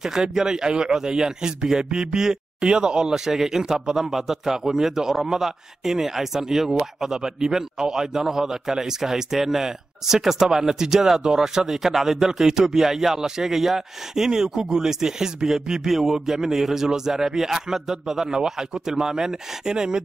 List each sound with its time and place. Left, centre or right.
0.0 s speech: centre